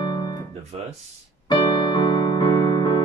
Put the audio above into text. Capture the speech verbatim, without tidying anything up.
The verse.